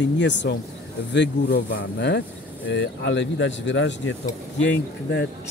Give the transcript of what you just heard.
Nie są wygórowane, ale widać wyraźnie to piękne,